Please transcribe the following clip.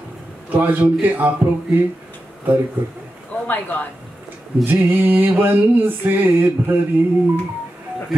तो आज उनके आंखों की तारीफ करते। Oh my God. जीवन से भरी।